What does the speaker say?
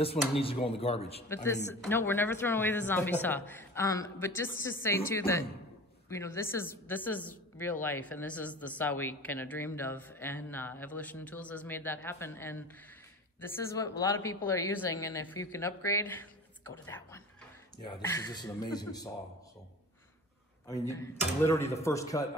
This one needs to go in the garbage. But this, no, we're never throwing away the zombie saw. But just to say too that, you know, this is real life, and this is the saw we kind of dreamed of, and Evolution Tools has made that happen. And this is what a lot of people are using. And if you can upgrade, let's go to that one. Yeah, this is just an amazing saw. So, I mean, literally the first cut.